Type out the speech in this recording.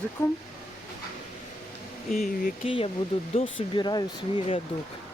І в який я буду дособираю свій рядок.